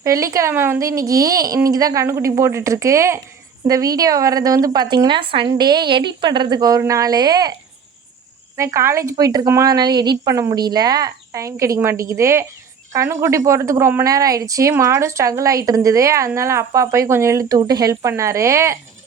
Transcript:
வெள்ளிக்கிழமை வந்து இன்றைக்கி தான் கன்றுக்குட்டி போட்டுட்ருக்கு. இந்த வீடியோ வர்றது வந்து பார்த்திங்கன்னா சண்டே. எடிட் பண்ணுறதுக்கு ஒரு நாள். நான் காலேஜ் போயிட்டுருக்கோமா, அதனால் எடிட் பண்ண முடியல, டைம் கிடைக்க மாட்டேங்குது. கன்றுக்குட்டி போடுறதுக்கு ரொம்ப நேரம் ஆயிடுச்சு. மாடும் ஸ்ட்ரகிள் ஆகிட்டு இருந்தது. அதனால அப்பா போய் கொஞ்சம் இழுத்து விட்டு ஹெல்ப் பண்ணார்.